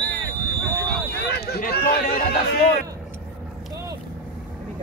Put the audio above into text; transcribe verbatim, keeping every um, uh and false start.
Direttore era da solo.